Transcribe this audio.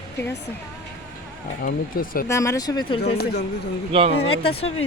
ঠিক আছে। আমি তো আমার ছবি তুলতেছি। একটা ছবি।